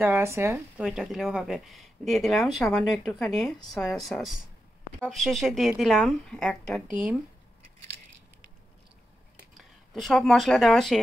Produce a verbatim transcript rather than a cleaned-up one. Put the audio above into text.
দেওয়া আছে, তো এটা দিলেও হবে। দিয়ে দিলাম সামান্য একটুখানি সয়া সস। সব শেষে দিয়ে দিলাম একটা ডিম। তো সব মশলা দেওয়া শেষ।